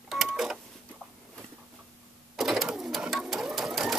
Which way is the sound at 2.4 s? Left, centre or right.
Centre.